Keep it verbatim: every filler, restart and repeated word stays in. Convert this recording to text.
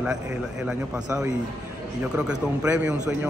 El, el año pasado y, y yo creo que esto es un premio, un sueño.